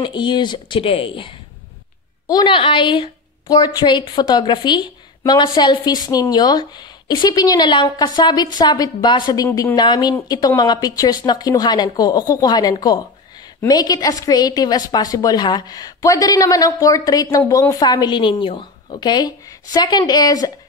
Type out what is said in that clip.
Use today. Una ay portrait photography, mga selfies ninyo. Isipin nyo na lang, kasabit-sabit ba sa dingding namin itong mga pictures na kinuhanan ko o kukuhanan ko? Make it as creative as possible ha. Pwede rin naman ang portrait ng buong family ninyo. Okay? Second is